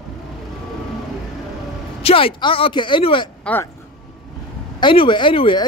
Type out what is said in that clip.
Try it. Okay, anyway, all right. Anyway.